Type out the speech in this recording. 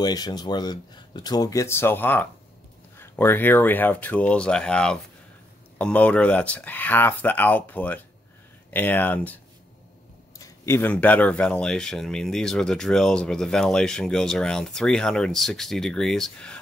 Situations where the tool gets so hot. Where here we have tools that have a motor that's half the output and even better ventilation. I mean, these are the drills where the ventilation goes around 360 degrees.